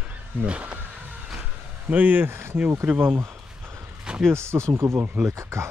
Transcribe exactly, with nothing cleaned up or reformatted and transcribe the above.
No. No i nie ukrywam, jest stosunkowo lekka.